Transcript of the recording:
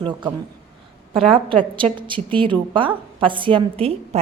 శ్లోకము. పరాప్రత్యక్ చితిరూప పశ్యంతి.